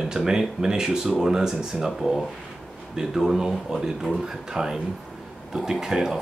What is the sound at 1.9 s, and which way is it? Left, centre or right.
Speech, centre.